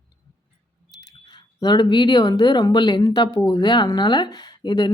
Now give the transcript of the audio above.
அதோட வீடியோ வந்து ரொம்ப லென்த்தாக போகுது. அதனால் இது.